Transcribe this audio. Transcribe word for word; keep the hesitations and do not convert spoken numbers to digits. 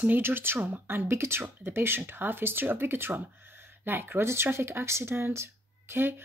Major trauma and big trauma. The patient have history of big trauma like road traffic accident, okay.